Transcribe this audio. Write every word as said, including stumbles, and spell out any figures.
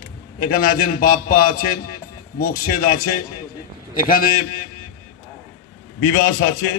এখানে আছেন বাপ্পা আছেন, মোকসেদ আছে, এখানে বিবাস আছে।